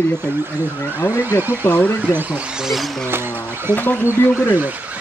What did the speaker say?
やっぱりあれですね、青レンジャー、トップ青レンジャーさんも今、コンマ5秒ぐらいは。